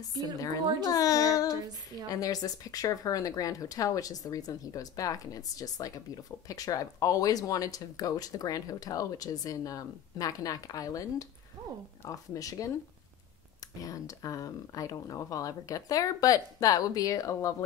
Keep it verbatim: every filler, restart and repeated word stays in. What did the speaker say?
Beautiful, And they're in gorgeous love. characters. Yep. And there's this picture of her in the Grand Hotel, which is the reason he goes back, and it's just like a beautiful picture. I've always wanted to go to the Grand Hotel, which is in um, Mackinac Island Oh. off Michigan. And um, I don't know if I'll ever get there, but that would be a lovely